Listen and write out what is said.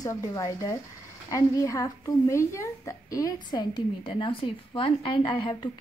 Of divider, and we have to measure the 8 centimeter. Now see, one end I have to